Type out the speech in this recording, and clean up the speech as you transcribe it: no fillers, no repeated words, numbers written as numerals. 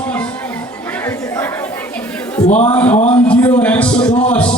110, 110।